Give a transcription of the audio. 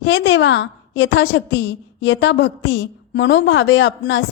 हे देवा, यथाशक्ती यथाभक्ती मनोभावे आपणास.